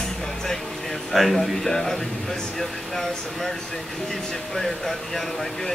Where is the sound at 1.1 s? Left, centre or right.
Centre.